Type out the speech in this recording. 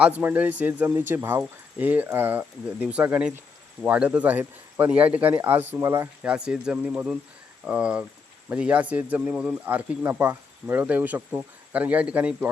आज मंडळी शेतजमिनीचे भाव हे दिवसागणित वाढतच आहेत, पण या ठिकाणी आज तुम्हाला या शेतजमिनीमधून म्हणजे या शेतजमिनीमधून आर्थिक नफा मिळवता येऊ शकतो, कारण या ठिकाणी प्लॉट.